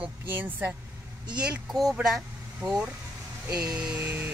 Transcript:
Piensa, y él cobra por